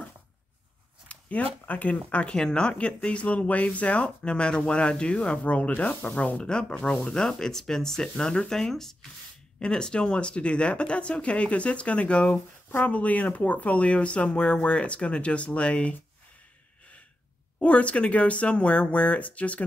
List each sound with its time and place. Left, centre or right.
1.0 s a sound: left
2.2 s speech: centre
2.7 s speech: left
12.6 s speech: left
17.6 s speech: left